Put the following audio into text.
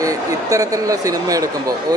ഇത്തരത്തിലുള്ള സിനിമ എടുക്കുമ്പോൾ.